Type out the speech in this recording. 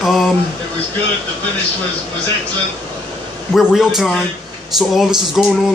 It was good. The finish was excellent. We're real time, so all this is going on.